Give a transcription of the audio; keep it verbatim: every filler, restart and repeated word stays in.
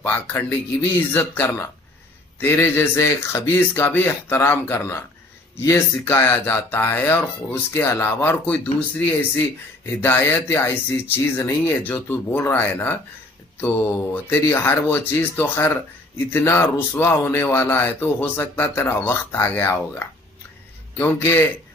पाखंडी की भी इज्जत करना, तेरे जैसे खबीस का भी एहतराम करना, ये सिखाया जाता है। और उसके अलावा और कोई दूसरी ऐसी हिदायत या ऐसी चीज नहीं है जो तू बोल रहा है ना। तो तेरी हर वो चीज तो खैर इतना रुसवा होने वाला है, तो हो सकता तेरा वक्त आ गया होगा, क्योंकि।